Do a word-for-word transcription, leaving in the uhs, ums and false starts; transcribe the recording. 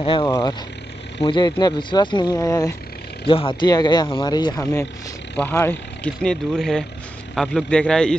है और मुझे इतना विश्वास नहीं आया है जो हाथी आ गया हमारे यहाँ में। पहाड़ कितनी दूर है, आप लोग देख रहे हैं।